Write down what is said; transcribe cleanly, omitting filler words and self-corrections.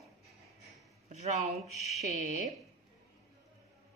Round shape.